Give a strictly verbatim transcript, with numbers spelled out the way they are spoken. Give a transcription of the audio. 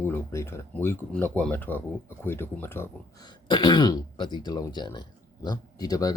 လို break ထွက်တယ်မွေးနှစ်ကွက်မထွက်ဘူးအခွေတစ်ခုမထွက်ဘူးပတ်သီးတစ်လုံးကျန်တယ်နော်ဒီတစ်ပတ်။